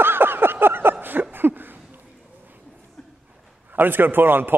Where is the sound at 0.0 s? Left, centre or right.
Right.